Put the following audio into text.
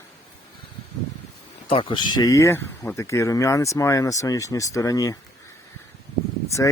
Також ще є. Отакий рум'янець має на сонячній стороні. Цей.